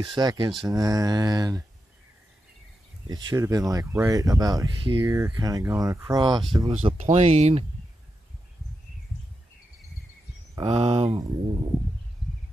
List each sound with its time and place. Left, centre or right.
0.0 s speech: centre
3.1 s speech: centre
10.5 s speech: centre